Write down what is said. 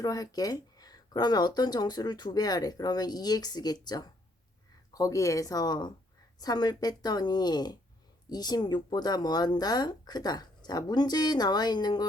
할게. 그러면 어떤 정수를 2배 하래. 그러면 2x겠죠. 거기에서 3을 뺐더니 26보다 뭐한다? 크다. 자, 문제에 나와 있는 걸.